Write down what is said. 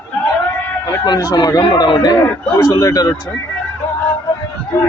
অনেক মানুষের সমাগম, মোটামুটি খুবই সুন্দর একটা রোড শো।